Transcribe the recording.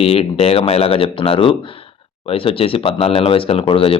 డేగ మైలాగా చెప్తున్నారు. వయసు వచ్చేసి 14 నెలల వయసు కలిగిన కోడిగా.